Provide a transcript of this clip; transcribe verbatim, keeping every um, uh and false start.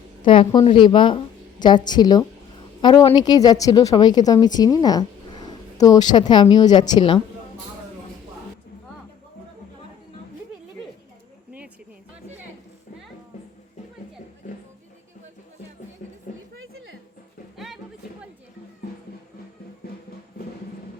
তো এখন রেবা যাচ্ছিল, আরও অনেকেই যাচ্ছিল, সবাইকে তো আমি চিনি না, তো ওর সাথে আমিও যাচ্ছিলাম। নিয়েছি নিয়েছি।